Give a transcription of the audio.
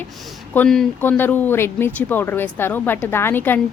కొందరు రెడ్ మిర్చి పౌడర్ వేస్తారు, బట్ దానికంటే.